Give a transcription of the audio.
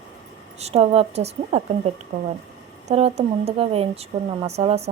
Stove off చేసుకుని పక్కన పెట్టుకోవాలి. తర్వాత ముందుగా వేయించుకున్న మసాలా.